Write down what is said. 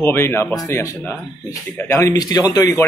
হবেই না, প্রশ্নই আসে না মিষ্টি কাজ। এখন মিষ্টি যখন তৈরি করে।